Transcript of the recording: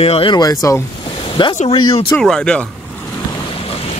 Yeah, anyway, so that's a Ryu too right there.